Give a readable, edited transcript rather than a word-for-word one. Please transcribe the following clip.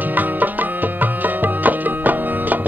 (no speech)